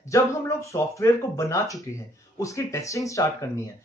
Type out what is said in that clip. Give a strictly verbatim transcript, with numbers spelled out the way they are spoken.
जब हम लोग सॉफ्टवेयर को बना चुके हैं, उसकी टेस्टिंग स्टार्ट करनी है।